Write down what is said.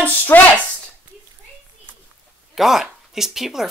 Stressed! He's crazy. God, these people are.